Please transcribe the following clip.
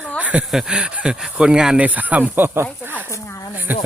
คนงานในฟาร์ม ไปถ่ายคนงานแล้วหนึ่งลูก